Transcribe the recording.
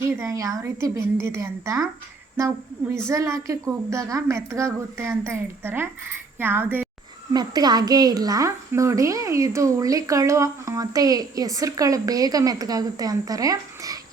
ಇದೆ ಯಾವ ರೀತಿ ಬೆಂದಿದೆ ಅಂತ. ನಾವು ವಿಸಲ್ ಹಾಕಿ ಕೂಗಿದಾಗ ಮೆತ್ತಗಾಗುತ್ತೆ ಅಂತ ಹೇಳ್ತಾರೆ, ಯಾವುದೇ ಮೆತ್ತಗಾಗೇ ಇಲ್ಲ ನೋಡಿ. ಇದು ಹುರುಳಿಕಾಳು ಮತ್ತು ಹೆಸ್ರು ಕಾಳು ಬೇಗ ಮೆತ್ತಗಾಗುತ್ತೆ ಅಂತಾರೆ.